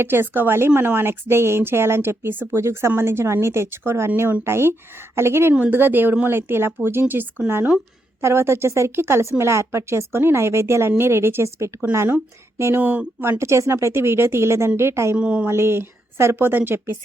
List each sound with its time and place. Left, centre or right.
0.0 s a woman's voice: right
12.8 s speech: centre
13.4 s a woman's voice: right
15.1 s a woman's voice: centre
15.4 s a woman's voice: right